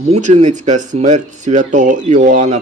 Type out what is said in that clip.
Мученицька смерть святого Іоанна.